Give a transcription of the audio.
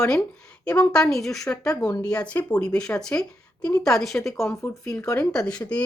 করেন এবং তার নিজস্ব একটা গণ্ডি আছে, পরিবেশ আছে, তিনি তাদের সাথে কমফোর্ট ফিল করেন, তাদের সাথে।